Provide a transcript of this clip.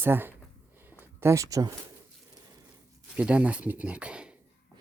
Це те, що піде на смітник.